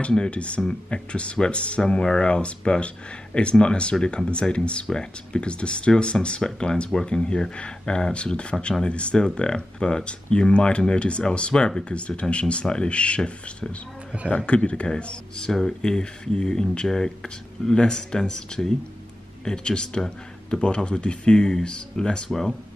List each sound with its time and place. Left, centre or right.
0.1 s speech: left
22.3 s speech: centre